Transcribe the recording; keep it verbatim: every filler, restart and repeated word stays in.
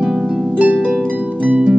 (no speech)